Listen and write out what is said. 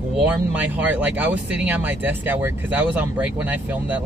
Warmed my heart. Like, I was sitting at my desk at work because I was on break when I filmed that.